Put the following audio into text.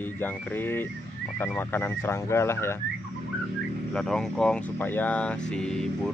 Jangkrik, makan makanan serangga lah ya, ulat hongkong, supaya si